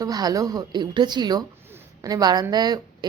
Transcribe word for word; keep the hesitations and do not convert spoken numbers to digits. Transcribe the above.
ভালো উঠেছিল, মানে বারান্দায়।